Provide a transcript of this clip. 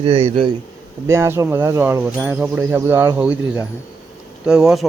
જોઈ. બે આંસળમાં ઝાઝો આળવો છે. અહીંયા સોપડે છે, આ બધો આળહો ઉતરી જશે. તોય ઓછો.